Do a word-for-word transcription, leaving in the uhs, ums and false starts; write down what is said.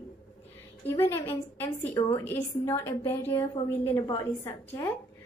Even M C O, it is not a barrier for we learn about this subject.